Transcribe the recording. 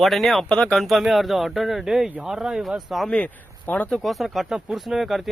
உடனே அப்பதான் கன்ஃபார்மே ஆகுது, அடடே யாரா இவ சாமி, பணத்துக்கோசரம் கட்டின புருஷனவே கடத்தி.